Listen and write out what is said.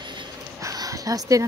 Last day na.